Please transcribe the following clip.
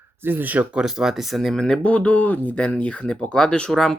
Звісно, що користуватися ними не буду, ніде їх не покладеш у рамку.